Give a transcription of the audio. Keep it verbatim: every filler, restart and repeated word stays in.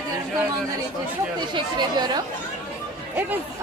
Zamanları için çok teşekkür ediyorum. Evet.